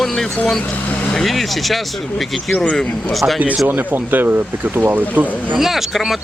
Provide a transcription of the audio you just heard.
Фонд. И сейчас пикетируем А здание. Пенсіонний фонд де ви пікетували? Тут? Наш.